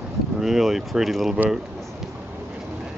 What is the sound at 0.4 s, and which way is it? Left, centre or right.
Speech, centre.